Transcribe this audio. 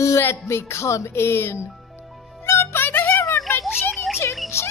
Let me come in. Not by the hair on my chinny chin chin.